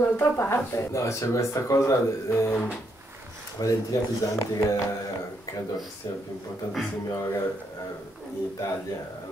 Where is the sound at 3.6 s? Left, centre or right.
Left.